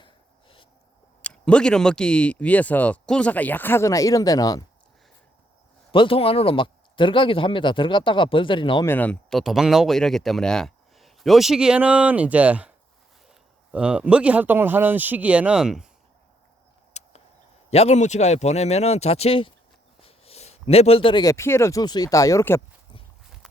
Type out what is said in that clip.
먹이를 먹기 위해서 군사가 약하거나 이런 데는 벌통 안으로 막 들어가기도 합니다. 들어갔다가 벌들이 나오면은 또 도망 나오고 이러기 때문에 요 시기에는 이제 먹이 활동을 하는 시기에는 약을 묻혀가 보내면은 자칫 내 벌들에게 피해를 줄 수 있다. 이렇게.